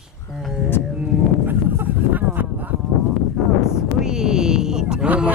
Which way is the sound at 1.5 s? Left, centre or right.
Right.